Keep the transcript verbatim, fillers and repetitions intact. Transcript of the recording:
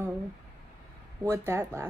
What that last.